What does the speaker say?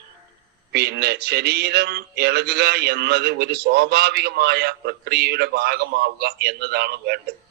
പിന്നെ ശരീരം ഇളകുക എന്നത് ഒരു സ്വാഭാവികമായ പ്രക്രിയയുടെ ഭാഗമാവുക എന്നതാണ് വേണ്ടത്.